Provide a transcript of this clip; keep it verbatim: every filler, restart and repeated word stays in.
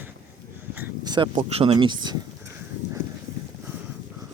Все поки що на місці.